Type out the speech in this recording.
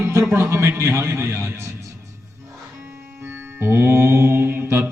મંત્ર પણ અમે નિહાળી રહ્યા છીએ. ઓમ.